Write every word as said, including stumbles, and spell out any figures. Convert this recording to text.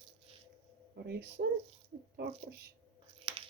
Рисом. Отак ось.